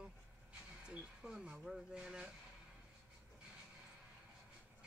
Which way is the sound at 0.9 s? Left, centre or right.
Centre.